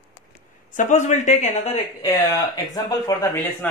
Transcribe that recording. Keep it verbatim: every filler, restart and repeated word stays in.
Suppose we'll take another uh, example for the relational.